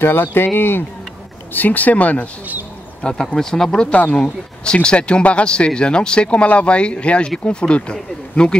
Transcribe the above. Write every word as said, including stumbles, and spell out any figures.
Ela tem cinco semanas. Ela está começando a brotar no cinco sete um barra seis. Eu não sei como ela vai reagir com fruta. Nunca.